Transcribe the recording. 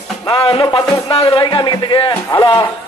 நான் இன்னும் 10 நிமிஷம் தான் ஆகுது வை காமிக்கிறதுக்கு. ஹலோ.